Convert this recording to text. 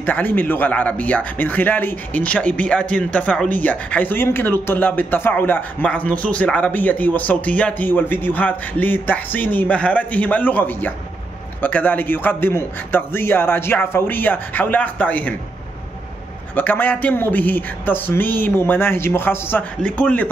لتعليم اللغة العربية من خلال إنشاء بيئات تفاعلية، حيث يمكن للطلاب التفاعل مع النصوص العربية والصوتيات والفيديوهات لتحسين مهاراتهم اللغوية، وكذلك يقدم تغذية راجعة فورية حول أخطائهم، وكما يتم به تصميم مناهج مخصصة لكل.